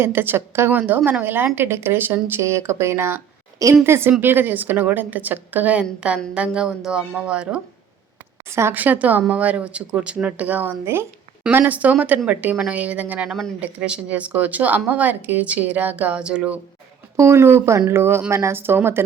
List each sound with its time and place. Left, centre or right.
0.0 s speech: right
0.7 s a woman's voice: right
2.4 s a woman's voice: right; by 7.6 s centre
8.4 s speech: right
8.7 s a woman's voice: right
17.2 s speech: right